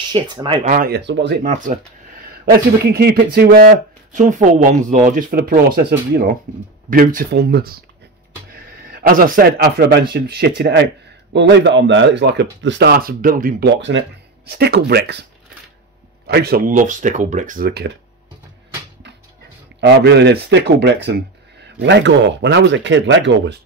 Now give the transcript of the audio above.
Shit them out, aren't you? So what does it matter? Let's see if we can keep it to some full ones, though, just for the process of, you know, beautifulness. As I said, after I mentioned shitting it out, we'll leave that on there. It's like the start of building blocks, isn't it? Stickle bricks. I used to love stickle bricks as a kid. I really did. Stickle bricks and Lego. When I was a kid, Lego was